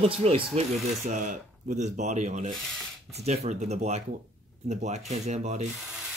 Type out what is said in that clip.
Looks really sweet with this body on it. It's different than the black Trans Am body.